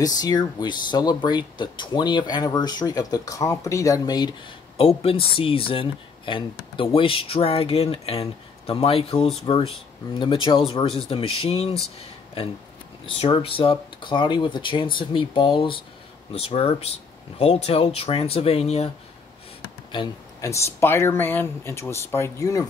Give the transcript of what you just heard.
This year, we celebrate the 20th anniversary of the company that made Open Season and The Wish Dragon and the Michaels versus the Mitchells versus the Machines and Surf's Up, Cloudy with a Chance of Meatballs, The Smurfs, and Hotel Transylvania, and Spider-Man into a Spidey Universe.